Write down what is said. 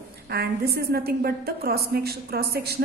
And this is nothing but the cross sectional.